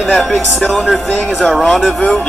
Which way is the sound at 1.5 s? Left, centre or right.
Centre.